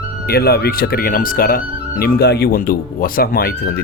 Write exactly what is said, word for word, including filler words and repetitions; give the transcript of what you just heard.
ಎಲ್ಲ ವೀಕ್ಷಕರಿಗೆ ನಮಸ್ಕಾರ. ನಿಮಗಾಗಿ ಒಂದು ಹೊಸ ಮಾಹಿತಿ ತಂದಿದ್ದೀನಿ.